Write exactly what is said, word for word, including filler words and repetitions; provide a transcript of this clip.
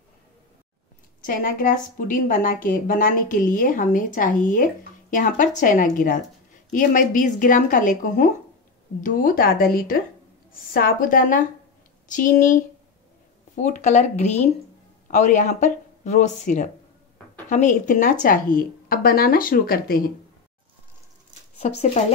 China grass pudding बना के बनाने के लिए हमें चाहिए यहाँ पर चाइना ग्रास, ये मैं बीस ग्राम का लेकर हूँ, दूध आधा लीटर, साबूदाना, चीनी, food colour green और यहाँ पर रोज़ सिरप। हमें इतना चाहिए। अब बनाना शुरू करते हैं। सबसे पहले।